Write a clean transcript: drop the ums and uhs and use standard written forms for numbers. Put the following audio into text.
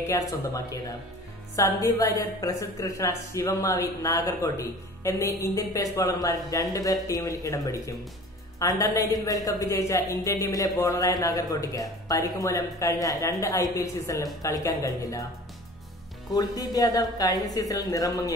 KKR സ്വന്തമാക്കിയത്. സന്ദീപ് വാര്യർ, പ്രസിദ്ധ് കൃഷ്ണ, ശിവം മാവി, നാഗർകോട്ടി എന്നീ Indian pace ബോളർമാർ രണ്ടുപേർ ടീമിൽ ഇടം പിടിക്കും. Under-19 world cup വിജയിച്ച ഇന്ത്യൻ ടീമിലെ ബോളറായ നാഗർകോട്ടിക്ക് പരിക്ക് മൂലം കഴിഞ്ഞ 2 IPL സീസണിലും കളിക്കാൻ കഴിഞ്ഞില്ല. കുൽദീപ് യാദവ് കഴിഞ്ഞ സീസണിൽ നിറം.